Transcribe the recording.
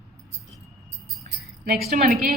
Next మనకి.